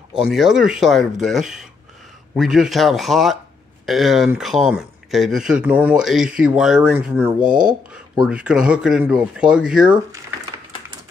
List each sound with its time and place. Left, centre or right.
0.1 s speech: centre
7.4 s speech: right
8.3 s speech: centre